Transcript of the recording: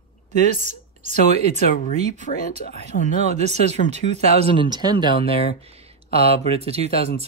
This, so it's a reprint? I don't know. This says from 2010 down there, but it's a 2007.